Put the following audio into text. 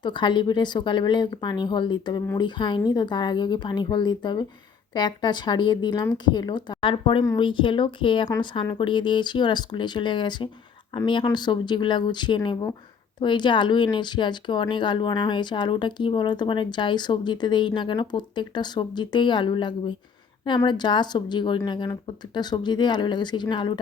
তো খালি পেটে সকালবেলায় ওকে পানি ফল দিতে হবে, মুড়ি খায়নি তো তার আগে ওকে পানি ফল দিতে হবে। তো একটা ছাড়িয়ে দিলাম, খেলো। তারপরে মুড়ি খেলো, খেয়ে এখন স্নান করিয়ে দিয়েছি, ওরা স্কুলে চলে গেছে। আমি এখন সবজিগুলো গুছিয়ে নেব। তো এই যে আলু এনেছি, আজকে অনেক আলু আনা হয়েছে। আলুটা কী বলো তো, মানে যাই সবজিতে দেই না কেন প্রত্যেকটা সবজিতেই আলু লাগবে। মানে আমরা যা সবজি করি না কেন প্রত্যেকটা সবজিতেই আলু লাগে, সেই জন্য আলুটা।